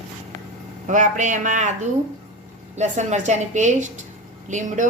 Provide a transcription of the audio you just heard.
હવે આપણે એમાં આદુ, લસણ મરચાંની પેસ્ટ, લીમડો.